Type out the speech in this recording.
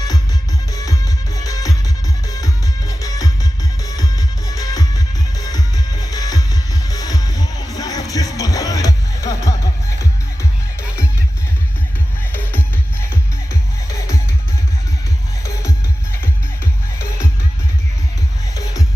I have just begun.